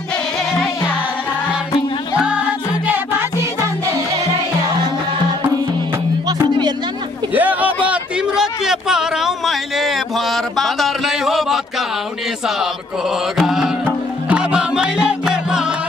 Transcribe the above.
ए अब तिम्रो के पराउ मैले भर बाँदर नै हो भत्काउने सबको घर। अब मैले के।